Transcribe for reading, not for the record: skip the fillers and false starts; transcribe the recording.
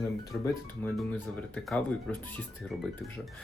Робити, тому я думаю заварити каву і просто сісти і робити вже.